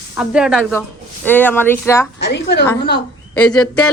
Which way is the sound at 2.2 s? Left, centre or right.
Left.